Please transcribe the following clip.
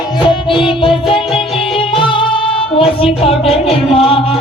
सबकी पसंद Nirma, washing powder Nirma.